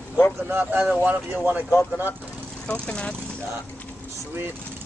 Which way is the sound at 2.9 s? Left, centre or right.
Left.